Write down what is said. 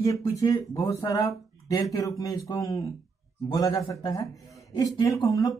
ये पीछे बहुत सारा टेल के रूप में इसको बोला जा सकता है। इस टेल को हम लोग